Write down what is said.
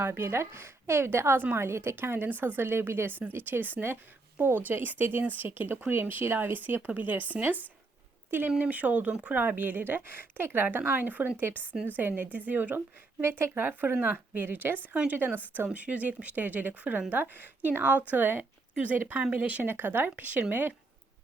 Kurabiyeler evde az maliyete kendiniz hazırlayabilirsiniz. İçerisine bolca istediğiniz şekilde kuru yemiş ilavesi yapabilirsiniz. Dilimlemiş olduğum kurabiyeleri tekrardan aynı fırın tepsisinin üzerine diziyorum ve tekrar fırına vereceğiz. Önceden ısıtılmış 170 derecelik fırında yine altı ve üzeri pembeleşene kadar pişirmeye.